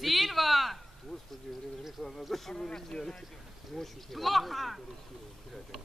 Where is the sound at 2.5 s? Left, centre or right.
Left.